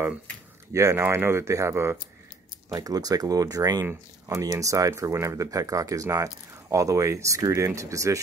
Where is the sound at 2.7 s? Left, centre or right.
Right.